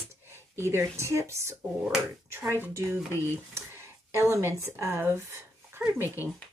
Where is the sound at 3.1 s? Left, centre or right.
Left.